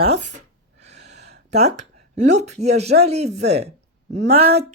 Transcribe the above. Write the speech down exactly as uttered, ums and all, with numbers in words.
Tak? Lub jeżeli wy macie